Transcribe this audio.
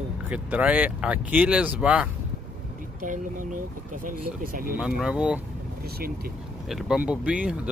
Que trae, aquí les va. Ahorita es lo más nuevo que está saliendo, que salió. Más nuevo. Reciente. El Bumblebee.